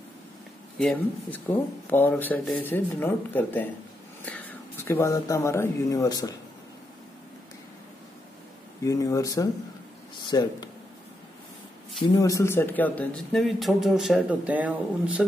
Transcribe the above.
ये हम इसको power of set ए से डिनोट करते हैं। उसके बाद आता है हमारा universal set. Universal set क्या होते हैं? जितने भी छोटे छोटे सेट होते हैं उन सब।